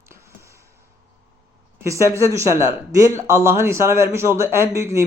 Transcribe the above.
Hissemize düşenler. Dil Allah'ın insana vermiş olduğu en büyük nimet.